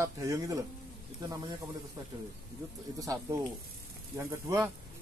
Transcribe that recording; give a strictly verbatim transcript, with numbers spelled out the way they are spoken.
Dayung itu loh. Itu namanya komunitas pedal. Itu itu satu. Yang kedua.